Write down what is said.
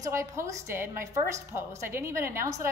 So I posted my first post. I didn't even announce that